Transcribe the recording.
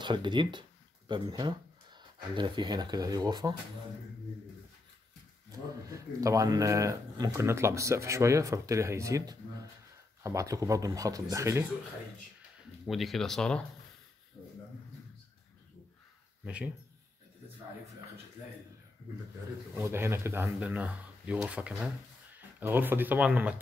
المدخل الجديد، باب من هنا عندنا فيه هنا كده دي غرفة. طبعا ممكن نطلع بالسقف شوية فبالتالي هيزيد. هبعت لكم برضو المخطط الداخلي. ودي كده صالة، ماشي. وده هنا كده عندنا دي غرفة كمان. الغرفة دي طبعا لما.